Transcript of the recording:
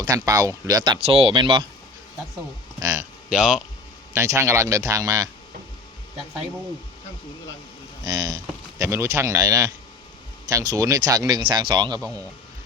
ท่านเปาเหลือตัดโซ่แม่นบ่ ตัดโซ่ เดี๋ยวนายช่างกำลังเดินทางมา จากไซบุง ช่างศูนย์กำลังเดินทาง แต่ไม่รู้ช่างไหนนะ ช่างศูนย์หรือช่างหนึ่งช่างสองครับโอ้โห